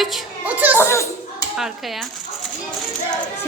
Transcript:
3. 30. Arkaya.